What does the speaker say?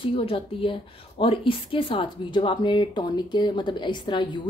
हो जाती है। और इसके साथ भी जब आपने टॉनिक के मतलब इस तरह यूज़।